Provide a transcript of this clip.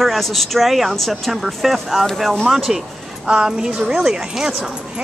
As a stray on September 5th out of El Monte. He's really a handsome,